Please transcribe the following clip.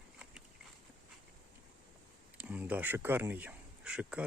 Да, шикарний, шикарний.